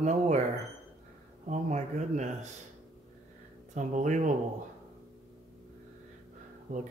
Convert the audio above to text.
Nowhere. Oh my goodness. It's unbelievable. Look.